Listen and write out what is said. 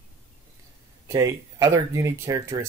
Okay, other unique characteristics.